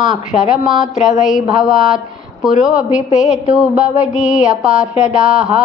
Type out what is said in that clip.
अक्षरमात्रवैभवात् पुरोभिपेतु भवदीयपार्षदाः।